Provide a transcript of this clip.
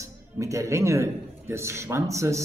Mit der Länge des Schwanzes.